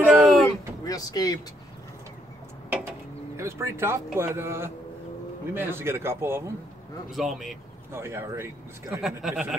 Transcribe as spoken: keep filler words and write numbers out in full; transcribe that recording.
We escaped. It was pretty tough, but uh, we managed to get a couple of them. It was all me. Oh yeah, right. This guy didn't.